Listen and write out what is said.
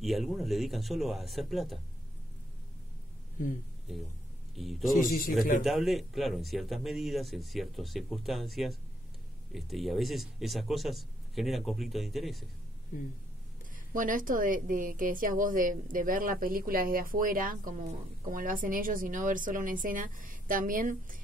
Y algunos le dedican solo a hacer plata. Digo, y todo es respetable, claro, en ciertas medidas, en ciertas circunstancias, y a veces esas cosas generan conflictos de intereses. Bueno, esto de que decías vos de ver la película desde afuera, como lo hacen ellos, y no ver solo una escena, también.